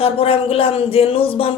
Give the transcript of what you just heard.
তারপরে আমি বললাম যে নুজবান।